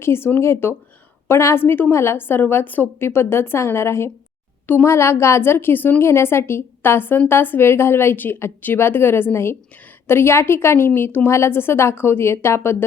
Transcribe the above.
खिसून घेतो. पण आज मी तुम्हाला सर्वात सोपी पद्धत सांगणार आहे. तुम्हाला गाजर खिसून घेण्यासाठी तासन तास वेळ घालवायची अजिबात गरज नाही. तर या ठिकाणी मी तुम्हाला जसं दाखवते त्या पद्धतीने.